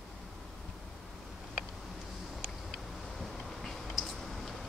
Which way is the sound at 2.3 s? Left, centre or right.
Centre.